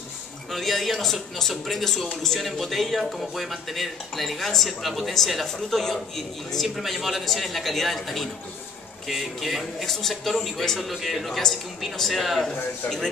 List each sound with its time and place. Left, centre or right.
0.5 s speech: centre